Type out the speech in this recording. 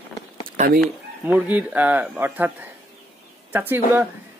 আমি মুরগির অর্থাৎ চাচ্ছি এগুলো।